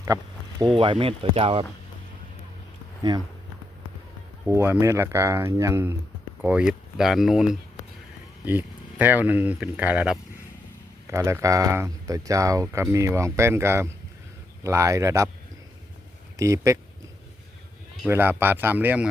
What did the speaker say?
กับปูไวเมตรตัวเจ้าครับ เนี่ย ปูไวเมตรแล้วก็ยังก่ออิฐด้านนู้น อีกแถวหนึ่งเป็นการระดับ กาลกาตัวเจ้าก็มีวางแป้นก็ หลายระดับ ตีเป็ก เวลาปาดสามเหลี่ยม